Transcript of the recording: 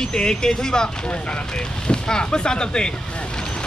块鸡腿肉，啊，要30块。